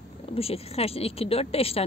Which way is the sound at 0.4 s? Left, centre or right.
Left.